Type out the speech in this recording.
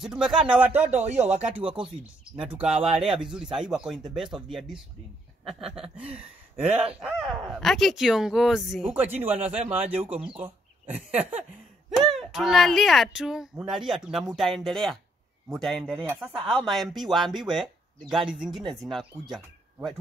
Si tumekaa na watoto hiyo wakati wa COVID na tukawalea vizuri, saa hii wako in the best of their discipline. Aki kiongozi. Huko chini wanasema aje huko mko? Tunalia tu. Mnalia tu na mtaendelea. Mtaendelea. Sasa hao ma MP waambiwe gari zingine zinakuja.